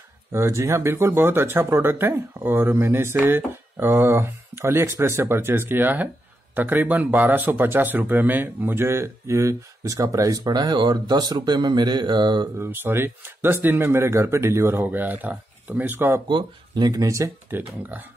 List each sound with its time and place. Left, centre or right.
0.3 s speech: right
12.5 s speech: right
14.9 s speech: right
16.3 s speech: right
17.0 s speech: right
17.5 s speech: right